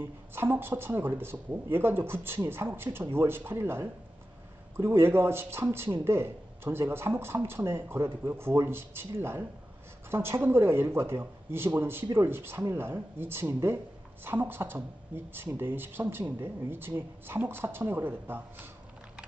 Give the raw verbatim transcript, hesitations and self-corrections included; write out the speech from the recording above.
삼억 사천에 거래됐었고, 얘가 이제 구 층이 삼억 칠천 유월 십팔 일 날, 그리고 얘가 십삼 층인데 전세가 삼억 삼천에 거래됐고요. 구월 이십칠일 날. 가장 최근 거래가 얘일 것 같아요. 이십오 년 십일월 이십삼 일 날 이 층인데 삼억 사천, 이 층인데 십삼 층인데 이 층이 삼억 사천에 거래됐다.